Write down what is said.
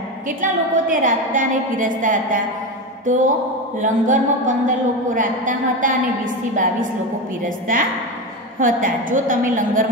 કેટલા લોકો તે રાંધતા અને પીરસતા હતા? તો લંગરમાં 15 લોકો રાંધતા હતા અને 20થી 22 લોકો પીરસતા હતા. જો તમે લંગર